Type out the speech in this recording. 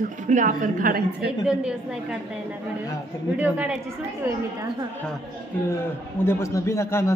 पुन्हा आपण काढायचं. एक दोन दिवस नाही काढता येणार व्हिडिओ. हा, तर व्हिडिओ काढायची सुट्टी होईल मी. हा, तर उद्यापासून बिना काना.